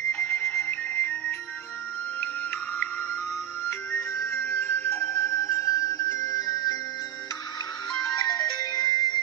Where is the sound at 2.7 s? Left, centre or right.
Left.